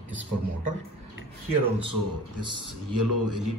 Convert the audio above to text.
is for motor. Here also this yellow LED.